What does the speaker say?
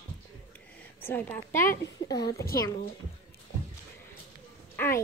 Sorry about that. The camel. I